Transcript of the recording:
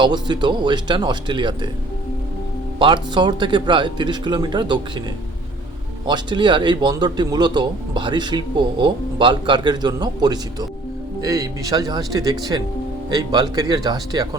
অবস্থিত ওয়েস্টার্ন অস্ট্রেলিয়াতে, পার্থ শহর থেকে প্রায় 30 কিলোমিটার দক্ষিণে। অস্ট্রেলিয়ার এই বন্দরটি মূলত ভারী শিল্প ও বাল্ক কার্গোর জন্য পরিচিত। এই বিশাল জাহাজটি দেখছেন, এই বাল্ক ক্যারিয়ার জাহাজটি এখন